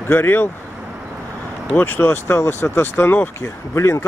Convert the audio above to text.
Горел. Вот что осталось от остановки. Блин,